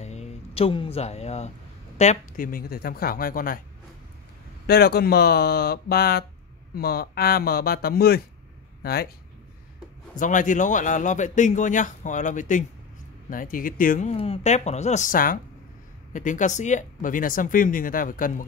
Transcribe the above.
Trung, giải tép thì mình có thể tham khảo ngay con này. Đây là con M3 AM380. Đấy. Dòng này thì nó gọi là loa vệ tinh thôi nhá, gọi là loa vệ tinh. Đấy thì cái tiếng tép của nó rất là sáng. Cái tiếng ca sĩ ấy, bởi vì là xem phim thì người ta phải cần một.